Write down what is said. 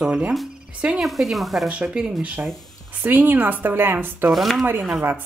Соли. Все необходимо хорошо перемешать. Свинину оставляем в сторону мариноваться.